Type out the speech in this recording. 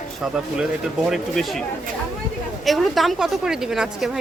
সাদা ফুলের, এটার বহর একটু বেশি। এগুলোর দাম কত করে দিবেন আজকে ভাই?